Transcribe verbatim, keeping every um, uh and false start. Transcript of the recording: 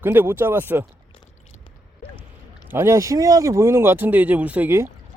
근데 못 잡았어. 아니야, 희미하게 보이는 것 같은데 이제 물색이.